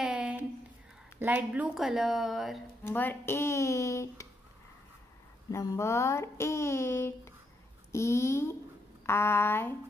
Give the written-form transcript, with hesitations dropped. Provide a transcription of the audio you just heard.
Light blue color. Number 8. Number 8. E I.